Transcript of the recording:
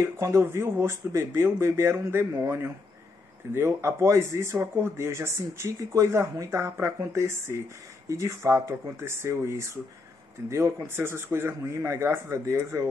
Quando eu vi o rosto do bebê, o bebê era um demônio, entendeu? Após isso eu acordei, eu já senti que coisa ruim tava para acontecer. E de fato aconteceu isso, entendeu? Aconteceu essas coisas ruins, mas graças a Deus eu